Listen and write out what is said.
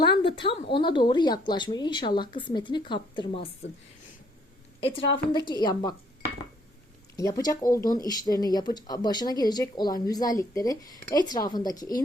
Da tam ona doğru yaklaşmış. İnşallah kısmetini kaptırmazsın. Etrafındaki, yani bak, yapacak olduğun işlerini, başına gelecek olan güzellikleri etrafındaki